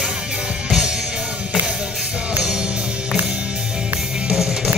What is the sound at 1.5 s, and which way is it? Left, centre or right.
Music, right.